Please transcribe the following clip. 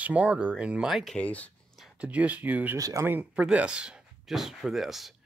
Smarter, in my case, to just use, I mean, for this, just for this.